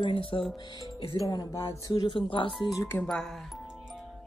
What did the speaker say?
So if you don't want to buy two different glosses, you can buy.